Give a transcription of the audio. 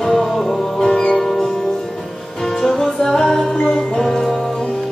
就不再困惑。